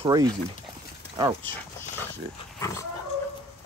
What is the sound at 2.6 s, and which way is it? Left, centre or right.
Dog, centre.